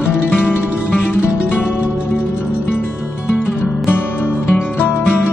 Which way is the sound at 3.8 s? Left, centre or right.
Left.